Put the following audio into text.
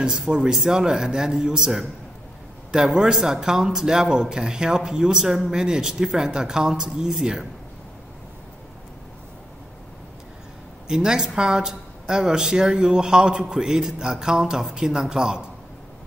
For reseller and end user. Diverse account level can help user manage different accounts easier. In next part, I will share you how to create the account of KingDong Cloud.